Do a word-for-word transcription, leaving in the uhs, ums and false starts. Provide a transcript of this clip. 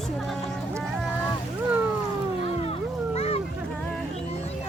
Sirena.